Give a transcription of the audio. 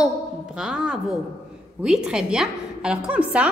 Bravo. Oui, très bien. Alors comme ça.